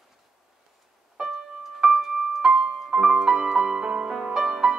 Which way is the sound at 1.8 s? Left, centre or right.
Centre.